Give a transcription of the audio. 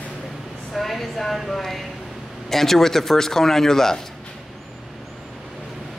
Sign is on my... Enter with the first cone on your left.